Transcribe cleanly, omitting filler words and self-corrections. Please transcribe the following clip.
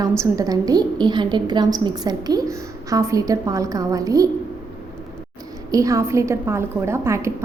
Grams ఉంటుందండి. ఈ 100 grams మిక్సర్కి half litre పాలు కావాలి. ఈ హాఫ్ లీటర్ పాలు కూడా ప్యాకెట్.